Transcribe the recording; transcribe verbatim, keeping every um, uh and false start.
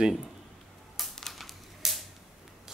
En.